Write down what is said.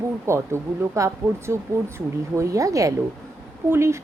কতগুলো কাপড় চোপড় চুরি হইয়া গেল। পুলিশ।